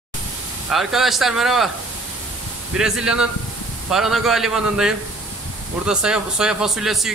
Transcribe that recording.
Arkadaşlar merhaba. Brezilya'nın Paranagua limanındayım. Burada soya fasulyesi.